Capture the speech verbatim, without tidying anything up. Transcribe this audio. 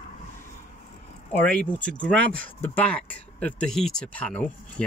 are able to grab the back of the heater panel, yeah.